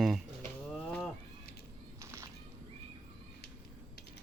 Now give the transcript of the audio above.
Oh.